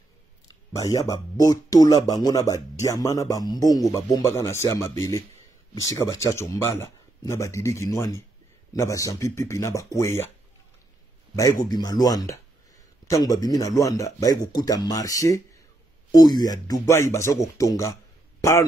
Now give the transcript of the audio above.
Baya babotola bango na badiama na bambongo babombaka na se ya mabele, bisika bachacho mbala na badidi Kinwani na bajampi pipi na bakweya. Baye kobima Lwanda. Ntango babimi na Lwanda, baye kokuta marché oyo ya Dubai baza kotonga.